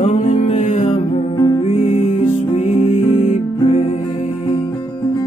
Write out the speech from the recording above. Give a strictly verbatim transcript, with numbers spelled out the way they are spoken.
Only memories we break.